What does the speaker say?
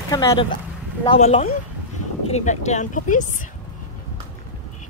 Come out of Lower Long, heading back down Poppies.